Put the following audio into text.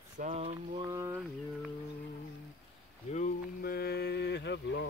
Someone new, you may have lost.